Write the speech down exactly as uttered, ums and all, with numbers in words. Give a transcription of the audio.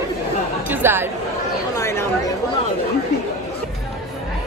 Güzel. Onaylandı. Bunu alın.